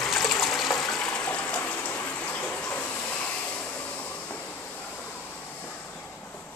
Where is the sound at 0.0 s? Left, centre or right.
Centre.